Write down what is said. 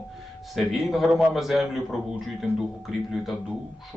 Се він громами землю пробуджує, тим дух укріплює та душу.